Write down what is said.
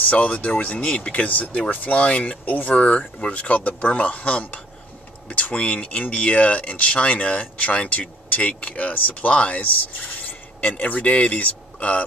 Saw that there was a need because they were flying over what was called the Burma Hump between India and China, trying to take supplies. And every day these